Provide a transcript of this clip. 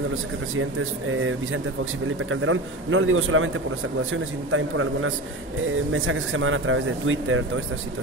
Los expresidentes Vicente Fox y Felipe Calderón. No lo digo solamente por las acusaciones, sino también por algunos mensajes que se mandan a través de Twitter, toda esta situación.